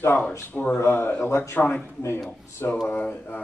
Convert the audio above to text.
For electronic mail. So.